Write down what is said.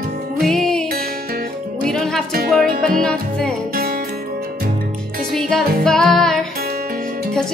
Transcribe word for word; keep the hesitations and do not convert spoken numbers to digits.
We, we don't have to worry about nothing, 'cause we got a fire. 'Cause